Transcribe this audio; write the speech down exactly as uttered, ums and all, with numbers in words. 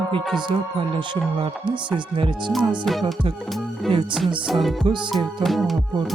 Ve güzel paylaşımlarını sizler için hazırladık. Elçin Sangu, Sevdan Alabora.